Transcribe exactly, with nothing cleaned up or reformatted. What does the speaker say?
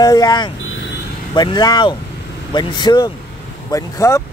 Gan, bệnh lao, bệnh xương, bệnh khớp.